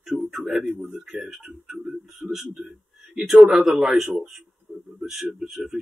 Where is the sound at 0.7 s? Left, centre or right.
Right.